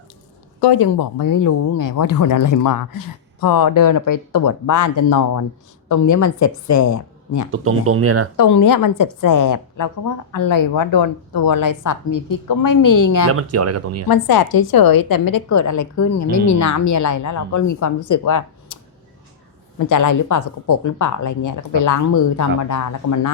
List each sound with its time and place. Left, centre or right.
0.6 s a woman's voice: left
7.5 s speech: right
8.4 s a woman's voice: left
13.3 s speech: right
14.1 s a woman's voice: left
19.8 s a woman's voice: left